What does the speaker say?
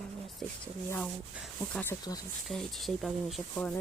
Z tej strony ja, Łukaszek 2 4. Dzisiaj bawimy się w chowanego.